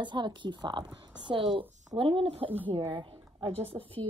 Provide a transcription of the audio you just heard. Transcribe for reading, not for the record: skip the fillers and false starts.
Does have a key fob. So what I'm going to put in here are just a few.